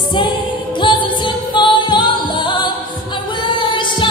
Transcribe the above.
Say, 'cause I'm sick for your love. I wish.